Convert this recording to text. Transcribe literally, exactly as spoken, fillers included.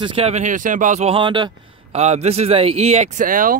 This is Kevin here at Sam Boswell Honda. Uh, this is a E X L.